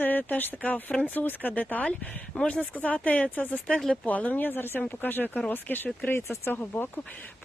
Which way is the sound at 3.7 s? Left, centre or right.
Centre.